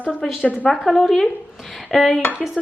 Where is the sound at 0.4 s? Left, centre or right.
Left.